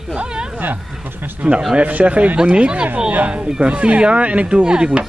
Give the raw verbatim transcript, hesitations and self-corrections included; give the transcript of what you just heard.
Ja, ik was gisteren. Nou, moet even zeggen, ik ben Niek. Ik ben vier jaar en ik doe Woody Wood.